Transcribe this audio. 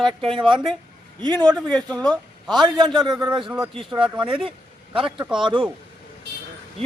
Select అయిన వారిని ఈ నోటిఫికేషన్లో హారిజాంటల్ రిజర్వేషన్లో తీసుకురావటం అనేది కరెక్ట్ కాదు. ఈ